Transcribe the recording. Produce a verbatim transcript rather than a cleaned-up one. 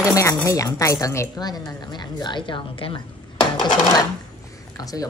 Cái mấy anh thấy dặn tay tội nghiệp quá cho nên là mấy anh gửi cho một cái mặt cái súng bắn còn sử dụng.